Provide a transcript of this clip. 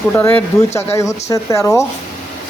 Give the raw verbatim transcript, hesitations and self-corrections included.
স্কুটারের দুই চাকাই হচ্ছে তেরো।